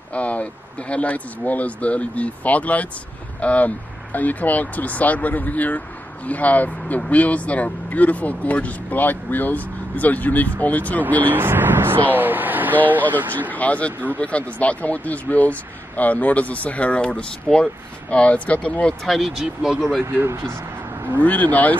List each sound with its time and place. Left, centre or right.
0.1 s speech: left
11.2 s speech: right
13.5 s speech: left
19.0 s speech: centre
19.4 s speech: centre
21.2 s speech: left